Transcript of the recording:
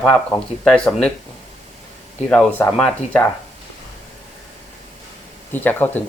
ภาพของจิตใต้สำนึก ที่เราสามารถที่จะเข้าถึง